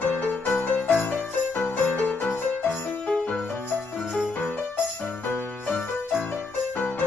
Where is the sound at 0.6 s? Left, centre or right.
Left.